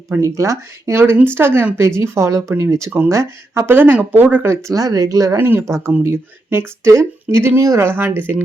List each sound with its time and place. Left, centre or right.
0.2 s speech: right
4.7 s speech: right